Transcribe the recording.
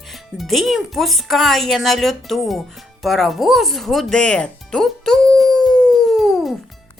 Дим пускає на льоту, паровоз гуде ту-ту.